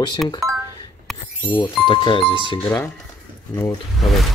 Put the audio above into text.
Crossing. Вот такая здесь игра. Ну вот, давайте.